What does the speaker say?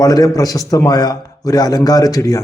വളരെ പ്രശസ്തമായ ഒരു അലങ്കാര ചെടിയാണ്.